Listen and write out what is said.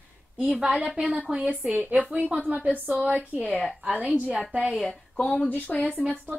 E vale a pena conhecer. Eu fui enquanto uma pessoa que é, além de ateia, com um desconhecimento